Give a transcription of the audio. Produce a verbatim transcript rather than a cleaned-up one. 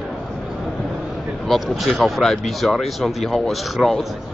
Wat op zich al vrij bizar is, want die hal is groot.